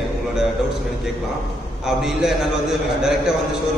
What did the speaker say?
உங்களோட டவுட்ஸ் என்னன்னு கேட்கலாம். அப்படி இல்லை என்னால் வந்து டேரெக்டாக வந்து ஷோரூம்.